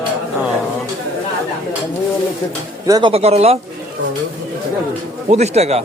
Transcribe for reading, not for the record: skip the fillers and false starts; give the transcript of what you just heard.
কত করলা? 25 টাকা।